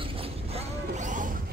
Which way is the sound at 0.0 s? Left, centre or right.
Right.